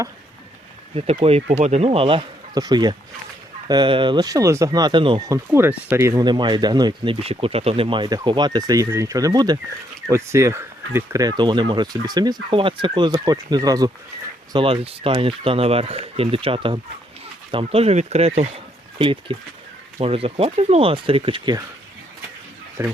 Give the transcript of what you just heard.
Для такої погоди, ну, але то, що є. Лишилось загнати, ну, он кури старі, вони мають де, ну, і найбільше курчата не мають де ховатися, їх вже нічого не буде. Оцих відкрито, вони можуть собі самі заховатися, коли захочуть, не зразу залазять в стайню сюди наверх. Індичата там теж відкрито, клітки можуть заховатися, ну, а старі качки. Старим.